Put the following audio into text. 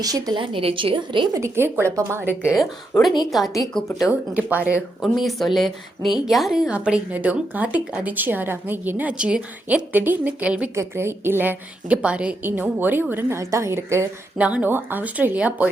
விஷயத்தெல்லாம் நினைச்சு ரேவதிக்கு குழப்பமா இருக்கு. உடனே கார்த்திக் கூப்பிட்டு, இங்க பாரு, உண்மையை சொல்லு, நீ யாரு அப்படின்னதும் கார்த்திக் அதிர்ச்சி ஆறாங்க. என்னாச்சு, ஏன் திடீர்னு கேள்வி கேட்குற? இல்லை, இங்க பாரு, இன்னும் ஒரே ஒரு நாள் தான் இருக்கு, நானும் ஆஸ்திரேலியா போய்.